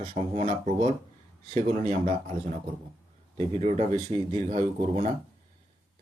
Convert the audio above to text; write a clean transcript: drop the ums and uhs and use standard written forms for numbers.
সম্ভাবনা প্রবল, সেগুলো নিয়ে আমরা আলোচনা করব। তো এই ভিডিওটা বেশি দীর্ঘায়ু করব না।